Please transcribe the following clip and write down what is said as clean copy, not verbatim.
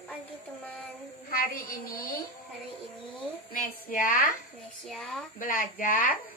Pagi teman. Hari ini Nesya belajar.